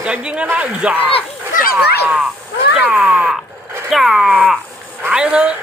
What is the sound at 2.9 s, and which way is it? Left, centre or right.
Speech, centre.